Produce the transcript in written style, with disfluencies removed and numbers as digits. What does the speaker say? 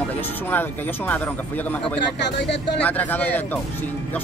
Que yo soy un ladrón, que fui yo que me robé el motor. Un atracador y de todo. Sí, yo.